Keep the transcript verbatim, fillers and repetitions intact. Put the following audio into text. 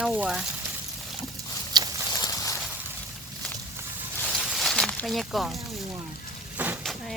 วัว พญากอง